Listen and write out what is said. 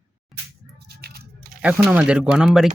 এখন আমাদের গ নাম্বারে।